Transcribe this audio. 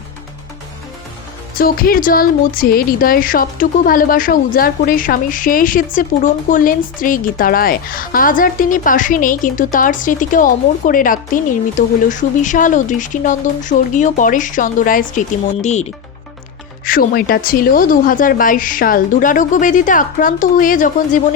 চোখের জল মুছে হৃদয়ের সবটুকু ভালোবাসা উজাড় করে স্বামীর শেষ ইচ্ছে পূরণ করলেন স্ত্রী গীতা রায়। আজ আর তিনি পাশে নেই, কিন্তু তার স্মৃতিকে অমর করে রাখতে নির্মিত হল সুবিশাল ও দৃষ্টিনন্দন স্বর্গীয় পরেশ চন্দ্র রায় স্মৃতি মন্দির। সময়টা ছিল 2022 সাল। দুরারোগ্য ব্যাধিতে আক্রান্ত হয়ে যখন জীবনের